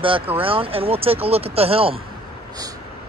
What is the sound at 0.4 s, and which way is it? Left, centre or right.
Speech, centre.